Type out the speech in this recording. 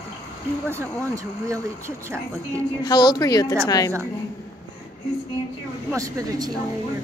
He wasn't one to really chit-chat with people. How old were you at the time? Must have been a teenager.